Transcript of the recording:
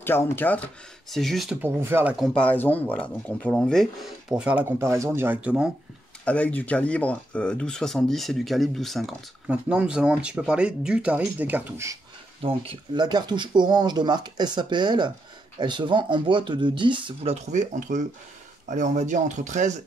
44. C'est juste pour vous faire la comparaison, voilà, donc on peut l'enlever pour faire la comparaison directement avec du calibre 12,70 et du calibre 12,50. Maintenant, nous allons un petit peu parler du tarif des cartouches. Donc, la cartouche orange de marque SAPL, elle se vend en boîte de 10, vous la trouvez entre, allez, on va dire entre 13